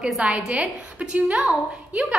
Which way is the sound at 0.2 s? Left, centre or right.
Centre.